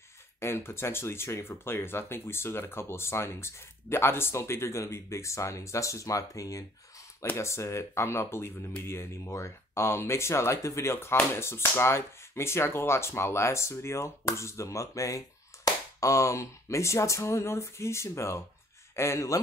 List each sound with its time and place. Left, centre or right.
0.4 s speech: left